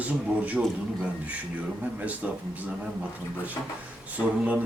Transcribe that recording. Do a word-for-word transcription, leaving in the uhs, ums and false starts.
Borcu olduğunu ben düşünüyorum. Hem esnafımızın hem vatandaşın sorunlarını.